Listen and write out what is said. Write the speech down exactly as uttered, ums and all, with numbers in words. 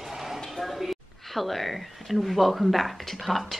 Hello and welcome back to part